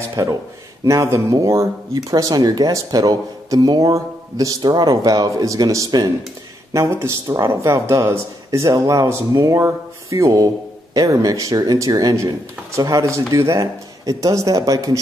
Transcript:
Pedal. Now, the more you press on your gas pedal, the more this throttle valve is going to spin. Now, what this throttle valve does is it allows more fuel air mixture into your engine. So how does it do that? It does that by